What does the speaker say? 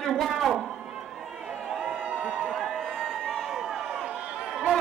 Wow.